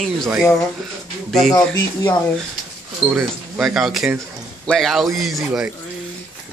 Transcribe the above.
Like, Yo, B. Blackout Beat, we out here. Who this? Blackout Ken. Blackout Easy, like.